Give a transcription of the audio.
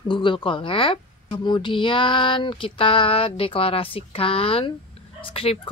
Google Colab. Kemudian kita deklarasikan script.